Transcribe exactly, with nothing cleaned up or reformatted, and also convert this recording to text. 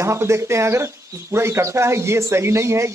यहाँ पे देखते हैं अगर तो पूरा इकट्ठा है, ये सही नहीं है।